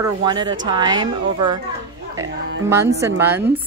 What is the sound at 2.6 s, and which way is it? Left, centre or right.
Speech, centre.